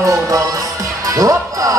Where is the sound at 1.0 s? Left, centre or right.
Right.